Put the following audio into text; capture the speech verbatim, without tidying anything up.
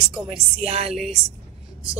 Comerciales.